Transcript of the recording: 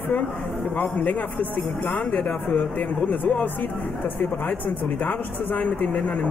Führen. Wir brauchen einen längerfristigen Plan, der im Grunde so aussieht, dass wir bereit sind, solidarisch zu sein mit den Ländern im